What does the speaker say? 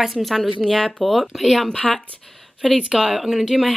Buy some sandals in the airport. But yeah, I'm packed, ready to go. I'm gonna do my